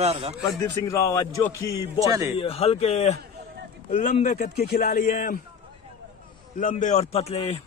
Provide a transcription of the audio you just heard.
प्रदीप सिंह रावत जो कि बहुत ही हल्के लंबे कद के खिलाड़ी हैं, लंबे और पतले।